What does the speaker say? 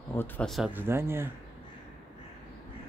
Вот фасад здания.